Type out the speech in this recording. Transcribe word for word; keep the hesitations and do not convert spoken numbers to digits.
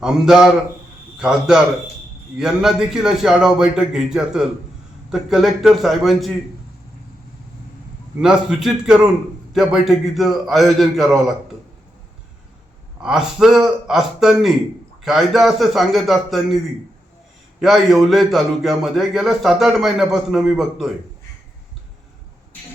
आमदार, खासदार यांना देखील अशी आढावा बैठक घ्यायची असेल तर कलेक्टर साहेबांची ना सूचित करून त्या बैठकीचं आयोजन करावं लागतं. असं असताना, कायदा असं सांगत असताना या येवले तालुक्यामध्ये गेल्या सात आठ महिन्यापासून मी बघतोय.